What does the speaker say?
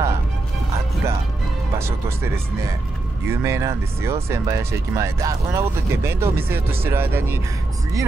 あった場所としてですね、有名なんですよ、千林駅前。あ、そんなこと言って弁当を見せようとしてる間に次の。